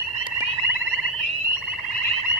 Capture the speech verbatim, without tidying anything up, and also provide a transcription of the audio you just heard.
(no speech)